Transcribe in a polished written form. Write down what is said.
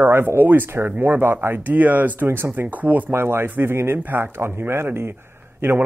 I've always cared more about ideas, doing something cool with my life, leaving an impact on humanity. You know, when